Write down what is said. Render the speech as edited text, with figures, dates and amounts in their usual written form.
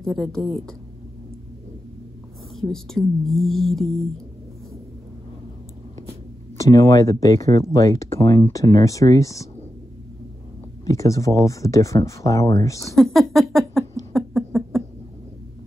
Get a date. He was too needy. Do you know why the baker liked going to nurseries? Because of all of the different flowers.